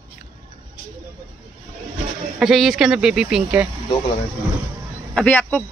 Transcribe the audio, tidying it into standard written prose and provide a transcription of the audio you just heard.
अच्छा, ये इसके अंदर बेबी पिंक है, दो कलर है इसमें। अभी आपको।